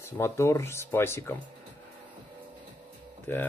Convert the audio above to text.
Мотор с пасиком. Так.